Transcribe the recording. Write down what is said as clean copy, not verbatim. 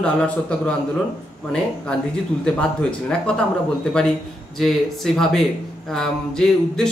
Rowlatt সত্যাগ্রহ আন্দোলন মানে গান্ধীজি তুলতে বাধ্য হয়েছিলেন। এক কথা আমরা বলতে পারি যে সেভাবে যে উদ্দেশ্য।